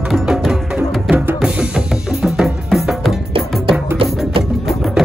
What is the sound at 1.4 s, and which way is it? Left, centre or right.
Music, centre.